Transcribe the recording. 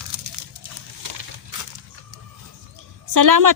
Salamat.